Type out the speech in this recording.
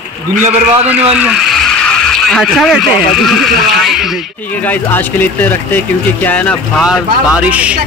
दुनिया बर्बाद होने वाली है। अच्छा कहते हैं। ठीक है गाइस, आज के लिए इतने रखते हैं क्योंकि क्या है ना, बाहर बारिश।